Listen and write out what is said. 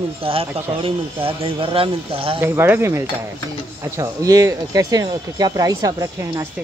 मिलता है, पकौड़ी मिलता है, दही बर्रा मिलता है। दही बड़ा भी मिलता है। जी। अच्छा, ये कैसे, क्या प्राइस आप रखे हैं नाश्ते?